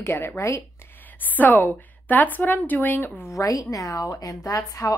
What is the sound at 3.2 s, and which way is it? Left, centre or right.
A woman's voice, left.